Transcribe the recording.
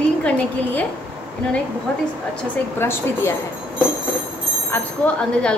Clean करने के लिए इन्होंने एक बहुत ही अच्छा से एक ब्रश भी दिया है। आप इसको अंदर डाल।